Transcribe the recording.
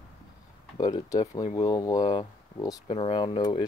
But it definitely will spin around, no